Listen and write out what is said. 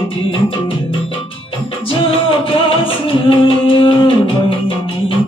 गीत है, जहाँ प्यास है वहीं।